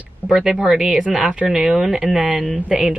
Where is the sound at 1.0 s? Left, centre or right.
Right.